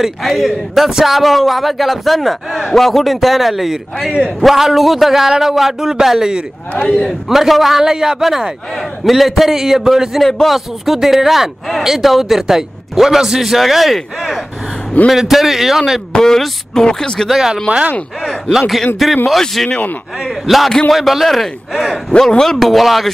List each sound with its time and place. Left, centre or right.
0.2 s speech: centre
6.7 s a man's voice: left
7.2 s a man's voice: centre
16.1 s speech: centre
17.3 s a man's voice: centre
18.5 s speech: centre
22.6 s speech: centre